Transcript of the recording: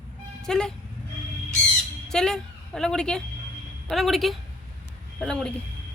ചെല്ലേ ചെല്ലേ, വെള്ളം കുടിക്കേ, വെള്ളം കുടിക്കേ, വെള്ളം കുടിക്കേ.